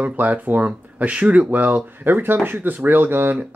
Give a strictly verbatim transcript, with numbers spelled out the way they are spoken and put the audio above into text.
platform. I shoot it well. Every time I shoot this railgun,